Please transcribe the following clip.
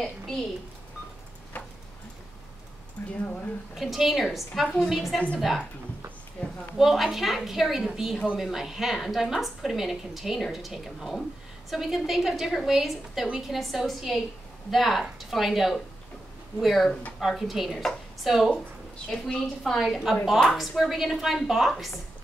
B. Containers. How can we make sense of that? Well, I can't carry the bee home in my hand. I must put him in a container to take him home. So we can think of different ways that we can associate that to find out where our containers. So if we need to find a box, where are we going to find box?